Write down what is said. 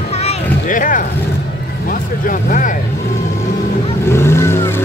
Yeah. Monster jump high.